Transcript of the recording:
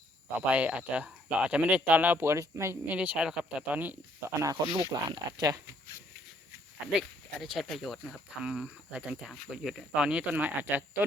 ต่อไปอาจจะเราอาจจะไม่ได้ตอนเราปลูกไม่ได้ใช้หรอกครับ แต่ตอนนี้อนาคตลูกหลานอาจได้ใช้ประโยชน์นะครับทำอะไรต่างๆประโยชน์ตอนนี้ต้นไม้อาจจะต้น